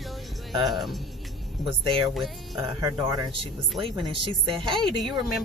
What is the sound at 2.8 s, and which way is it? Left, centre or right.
Speech, centre.